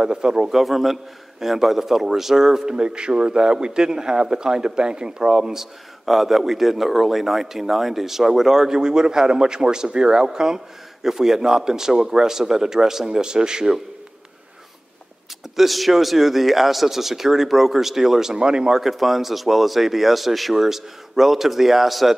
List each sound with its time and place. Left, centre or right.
0.0 s a man's voice: centre
0.6 s a man's voice: centre
2.7 s a man's voice: right
5.6 s a man's voice: centre
15.5 s speech: centre
18.3 s a man's voice: right
18.8 s speech: centre